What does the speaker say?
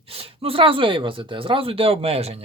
Ну, зразу Ейваз іде, зразу йде обмеження.